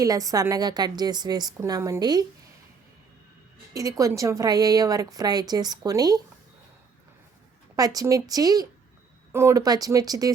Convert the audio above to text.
ఇలా సన్నగా కట్ చేసి వేసుకున్నామండి. ఇది కొంచెం ఫ్రై అయ్యే వరకు ఫ్రై చేసుకొని పచ్చిమిర్చి 3 పచ్చిమిర్చి.